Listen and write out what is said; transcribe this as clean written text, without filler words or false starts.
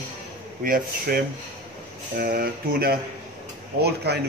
We have shrimp, tuna, all kind.